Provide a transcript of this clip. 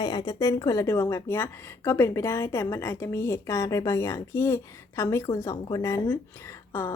อาจจะเต้นคนละดวงแบบนี้ก็เป็นไปได้ แต่มันอาจจะมีเหตุการณ์อะไรบางอย่างที่ทำให้คุณสองคนนั้น